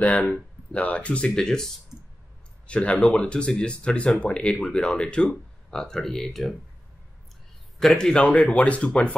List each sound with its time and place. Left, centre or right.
0.0 s speech: left
2.6 s speech: centre
7.8 s speech: centre